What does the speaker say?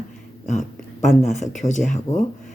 만나서 교제하고.